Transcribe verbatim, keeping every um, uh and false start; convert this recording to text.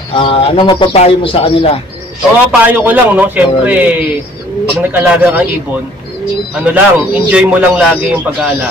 Ah, ano mapapayo mo sa kanila? Oo, payo ko lang, no? Siyempre, pag nag-alaga kang ibon, ano lang, enjoy mo lang lagi yung pag-aalaga.